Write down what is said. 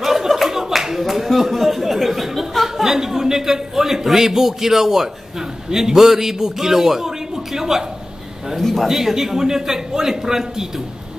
Berapa kilowatt yang digunakan oleh peranti? Ribu kilowatt. Ha, yang beribu kilowatt. Beribu-ribu kilowatt digunakan oleh peranti tu.